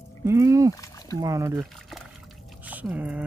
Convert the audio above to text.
Kemana dia?